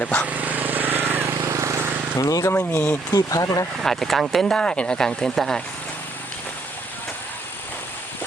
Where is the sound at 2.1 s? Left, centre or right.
Left.